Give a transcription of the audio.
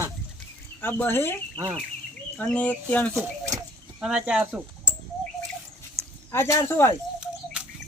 આ 200 અને એક 300 અને આ 400, આ 400 વાળી.